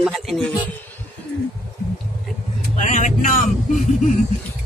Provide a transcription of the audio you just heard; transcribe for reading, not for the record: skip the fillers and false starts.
Banget ini. Orang awet nom.